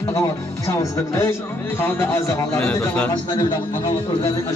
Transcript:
Marhamat, Shamsiddinbek hamda Azizxonlarni Mana do'stlar.